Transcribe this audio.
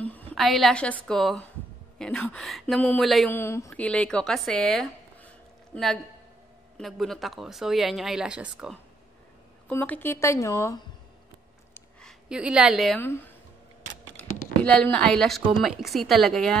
Eyelashes ko, you know, namumula yung kilay ko kasi nagbunot ako. So, yan yung eyelashes ko. Kung makikita nyo, yung ilalim ng eyelash ko, maiksi talaga yan.